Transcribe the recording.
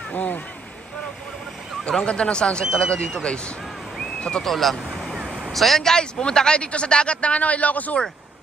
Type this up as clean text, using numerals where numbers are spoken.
Oh. Pero ang ganda ng sunset talaga dito, guys. Sa totoo lang. So yan guys, pumunta kayo dito sa dagat ng ano, Ilocos Sur.